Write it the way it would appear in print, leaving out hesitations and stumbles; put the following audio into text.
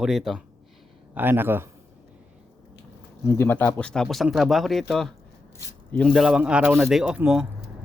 Rito. Ay nako. Hindi matapos-tapos ang trabaho rito. Yung 2 araw na day off mo,